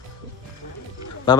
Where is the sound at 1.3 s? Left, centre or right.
Centre.